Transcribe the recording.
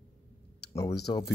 I always tell people.